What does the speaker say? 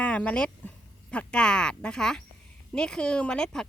เมล็ด ผักกาดนะคะ นี่คือเมล็ดผัก